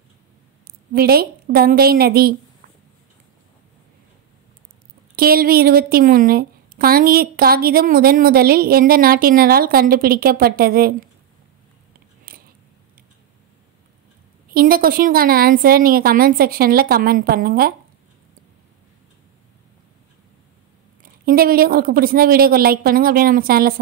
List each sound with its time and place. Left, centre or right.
0.7 s a woman's voice: right
5.1 s a woman's voice: right
12.3 s a sound: right
14.5 s a woman's voice: right
21.0 s a woman's voice: right